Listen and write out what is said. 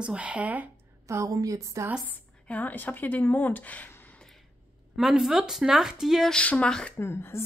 So, hä? Warum jetzt das? Ja, ich habe hier den Mond. Man wird nach dir schmachten.